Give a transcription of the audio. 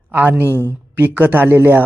आणि पिकत आलेल्या.